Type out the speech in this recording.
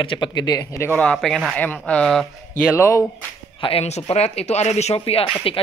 Cepat gede. Jadi kalau pengen HM yellow, HM super red itu ada di Shopee, ketik.